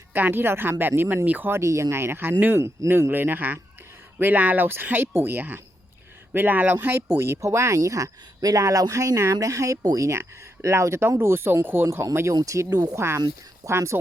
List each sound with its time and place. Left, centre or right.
0.1 s speech: right
1.5 s speech: right
2.6 s speech: right
3.1 s speech: right
7.2 s speech: right
10.1 s speech: right
12.3 s speech: right
12.7 s speech: right
13.0 s speech: right